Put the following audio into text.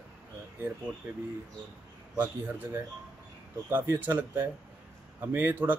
Airport पे भी और बाकी हर जगह, तो काफ़ी अच्छा लगता है। हमें थोड़ा।